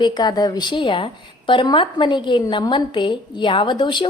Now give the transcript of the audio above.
ಬೇಕಾದ ವಿಷಯ, ಪರಮಾತ್ಮನಿಗೆ ನಮ್ಮಂತೆ ಯಾವ ದೋಷವೂ.